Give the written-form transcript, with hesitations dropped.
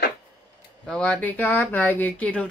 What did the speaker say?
สวัสดีครับนายวิกิทุก